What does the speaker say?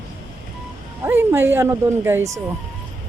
Ay, may ano doon, guys, oh.